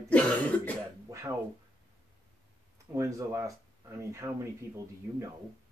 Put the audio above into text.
We said, when's the last, I mean, how many people do you know?